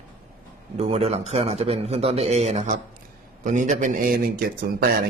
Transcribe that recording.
ดูโมเดลหลังเครื่องนะจะเป็นขึ้นต้นด้วย A นะครับ ตัวนี้จะเป็น A 1708